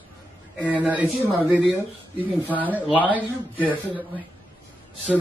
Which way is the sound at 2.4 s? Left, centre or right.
Centre.